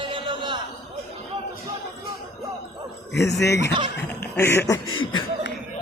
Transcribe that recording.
Sega.